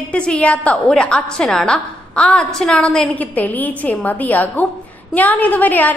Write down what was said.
തെറ്റ് ചെയ്യാത്ത ഒരു അച്ഛനാണ്. ആ അച്ഛനാണെന്ന് എനിക്ക് തെളിയിച്ചേ മതിയാകൂ. ഞാൻ ഇതുവരെ.